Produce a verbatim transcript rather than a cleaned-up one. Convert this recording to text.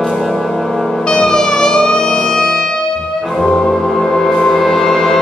(no speech)